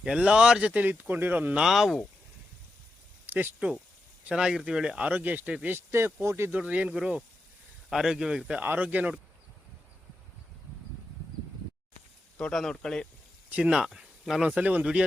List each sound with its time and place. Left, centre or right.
0.0 s speech: centre
0.7 s speech: right
1.6 s speech: centre
3.2 s a sound: right
4.2 s speech: centre
5.0 s speech: right
5.6 s speech: right
6.5 s speech: right
7.9 s speech: centre
8.6 s speech: right
12.4 s speech: centre
13.5 s speech: centre
14.4 s speech: right